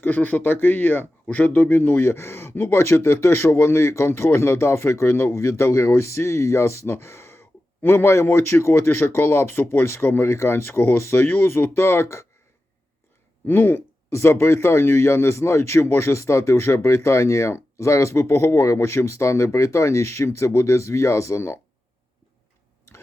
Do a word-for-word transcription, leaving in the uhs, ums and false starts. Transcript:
Скажу, що так і є, вже домінує. Ну, бачите, те, що вони контроль над Африкою віддали Росії, ясно. Ми маємо очікувати ще колапсу Польсько-американського союзу, так. Ну, за Британію я не знаю, чим може стати вже Британія. Зараз ми поговоримо, чим стане Британія, з чим це буде зв'язано.